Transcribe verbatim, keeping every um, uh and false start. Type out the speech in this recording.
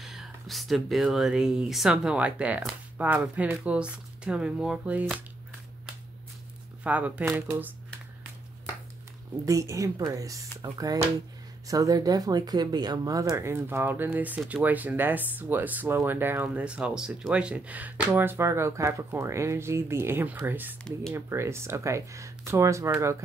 stability, something like that. Five of Pentacles. Tell me more, please. Five of Pentacles. The Empress, okay? So there definitely could be a mother involved in this situation. That's what's slowing down this whole situation. Taurus, Virgo, Capricorn energy, the Empress, the Empress. Okay, Taurus, Virgo,